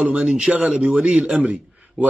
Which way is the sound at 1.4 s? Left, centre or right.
Right.